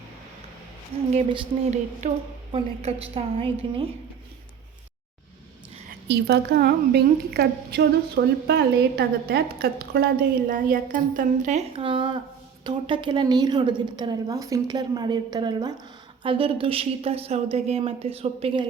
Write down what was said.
ಹಾಗೆ ಬಿಸಿನೀರಿಟ್ಟು ಒಲೆ ಕಚ್ತಾ ಇದ್ದೀನಿ. ಇವಾಗ ಬೆಂಕಿ ಕಚ್ಚೋದು ಸ್ವಲ್ಪ ಲೇಟ್ ಆಗುತ್ತೆ, ಅದು ಕತ್ಕೊಳ್ಳೋದೇ ಇಲ್ಲ. ಯಾಕಂತಂದರೆ ತೋಟಕ್ಕೆಲ್ಲ ನೀರು ಹೊಡೆದಿರ್ತಾರಲ್ವ, ಸ್ಪ್ರಿಂಕ್ಲರ್ ಮಾಡಿರ್ತಾರಲ್ವ, ಅದರದ್ದು ಶೀತ ಸೌದೆಗೆ ಮತ್ತು ಸೊಪ್ಪಿಗೆ.